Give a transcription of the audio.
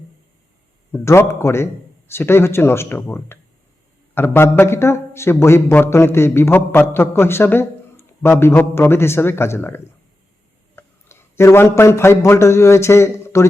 Drop করে সেটাই হচ্ছে নষ্ট ভোল্ট, আর বাদবাকিটা সে বহির্বর্তনীতে বিভব পার্থক্য হিসাবে বা বিভব প্রভেদ হিসাবে কাজে লাগায়। এর 1.5 ভোল্ট রয়েছে তড়িৎ।